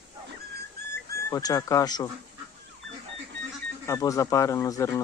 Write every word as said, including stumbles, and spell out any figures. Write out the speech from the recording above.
Хоча кашу або запарену зерно.